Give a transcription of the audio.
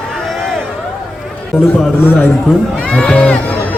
പാടുന്നതായിരിക്കും. അപ്പോൾ.